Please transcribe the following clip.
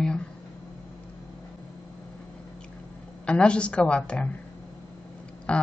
Она жестковатая.